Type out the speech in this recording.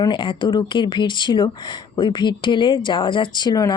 কারণ এত লোকের ভিড় ছিল, ওই ভিড় ঠেলে যাওয়া যাচ্ছিল না।